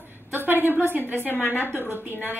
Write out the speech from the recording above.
Entonces, por ejemplo, si entre semana tu rutina de